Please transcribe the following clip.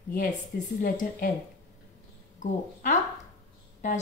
Yes, this is letter L. Go up, touch.